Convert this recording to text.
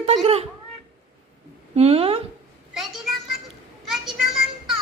Tagra. Hmm? Pwede naman po.